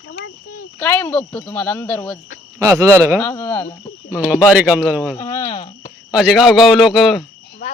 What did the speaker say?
कायम बघतो तुम्हाला आणि दररोज. असं झालं का? असं झालं. मग भारी काम झालं माझं. हा. असे गावगाव लोक.